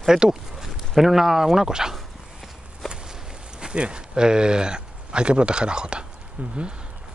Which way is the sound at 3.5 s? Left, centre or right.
Right.